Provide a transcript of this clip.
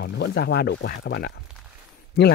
Nó vẫn ra hoa đổ quả các bạn ạ. Nhưng là.